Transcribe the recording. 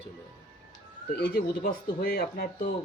চলে যাবে। তো এই যে উদ্বাস্তু হয়ে আপনার তো